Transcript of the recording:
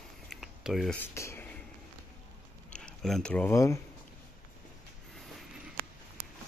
To jest Land Rover.